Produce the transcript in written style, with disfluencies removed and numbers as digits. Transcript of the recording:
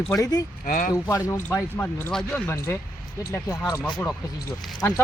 પડી હતી. હા. એ ઉપાડીને હું બાઇકમાં જ મેળવા ગયો ને બંધે, એટલે કે હારો મકોડો ખસી ગયો અને.